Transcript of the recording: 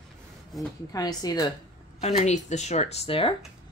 And you can kind of see the underneath the shorts there.